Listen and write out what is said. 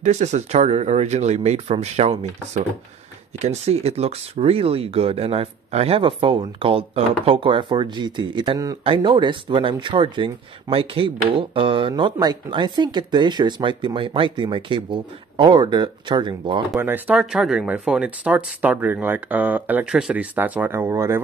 This is a charger originally made from Xiaomi, so you can see it looks really good. And I have a phone called Poco F4 GT, and I noticed when I'm charging my cable, I think the issue is might be my cable or the charging block. When I start charging my phone, it starts stuttering like electricity stats or whatever.